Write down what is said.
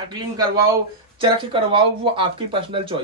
Clean करवाओ, चरख करवाओ, वो आपकी पर्सनल चॉइस।